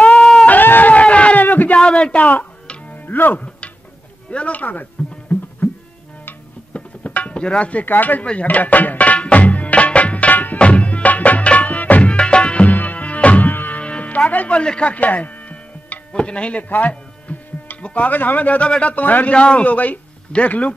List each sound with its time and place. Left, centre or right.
0.1 s a sound: centre
0.5 s a sound: left
1.8 s speech: centre; by 3.4 s left
4.3 s a man's voice: left
6.7 s music: left
7.8 s speech: left
8.3 s music: left
14.6 s a man's voice: left
19.3 s a man's voice: left